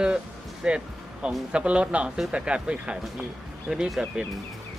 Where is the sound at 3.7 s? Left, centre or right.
Centre.